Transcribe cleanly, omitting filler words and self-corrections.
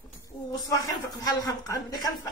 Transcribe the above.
وصباح كنفيق بحال الحمقى. ملي كنفيق.